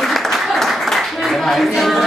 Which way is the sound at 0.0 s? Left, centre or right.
Centre.